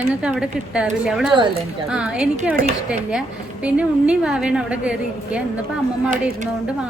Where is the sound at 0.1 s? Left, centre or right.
Centre.